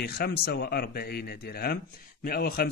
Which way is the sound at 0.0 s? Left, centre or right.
Left.